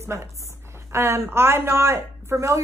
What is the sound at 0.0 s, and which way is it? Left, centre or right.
A woman's voice, right.